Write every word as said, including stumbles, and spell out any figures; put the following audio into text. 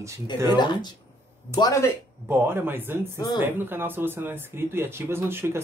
Então, é verdade. Bora ver! Bora, mas antes se inscreve no canal se você não é inscrito e ativa as notificações.